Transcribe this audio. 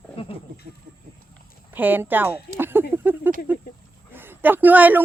แผนเจ้า เจ้าช่วยลุง